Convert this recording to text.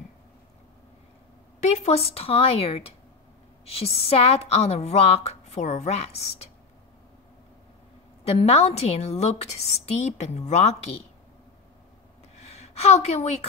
Biff was tired. She sat on a rock for a rest. The mountain looked steep and rocky. How can we